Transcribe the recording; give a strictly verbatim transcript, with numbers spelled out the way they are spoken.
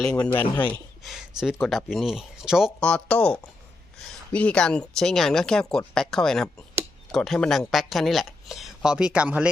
เร่งแว้นๆให้ สวิตช์กดดับอยู่นี่ โช้คออโต้ วิธีการใช้งานก็แค่กดแป๊กเข้าไปนะครับ กดให้มันดังแป๊กแค่นี้แหละ พอพี่กำคันเร่ง